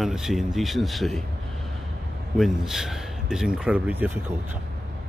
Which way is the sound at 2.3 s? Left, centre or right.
Centre.